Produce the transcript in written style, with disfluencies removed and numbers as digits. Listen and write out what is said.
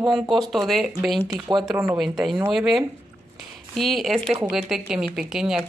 Un costo de $24.99. Y este juguete que mi pequeña